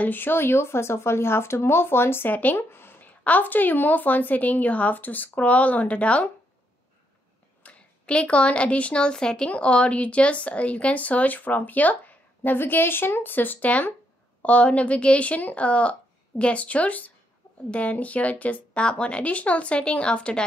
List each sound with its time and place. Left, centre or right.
0.1 s speech: left
2.2 s a woman's voice: left
2.7 s a sound: left
3.3 s a woman's voice: left
7.6 s speech: left
12.5 s a woman's voice: left
14.4 s speech: left